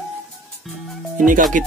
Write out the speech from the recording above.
Ini kaki.